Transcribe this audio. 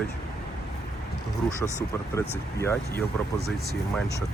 Груша супер 35, є в пропозиції менше.